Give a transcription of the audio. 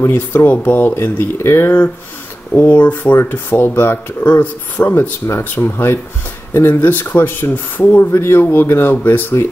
When you throw a ball in the air, or for it to fall back to earth from its maximum height. And in this question 4 video, we're gonna basically